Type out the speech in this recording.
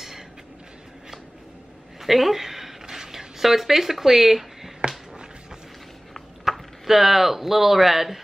thing. So it's basically the little red.